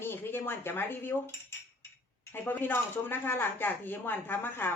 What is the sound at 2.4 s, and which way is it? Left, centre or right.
Speech, left.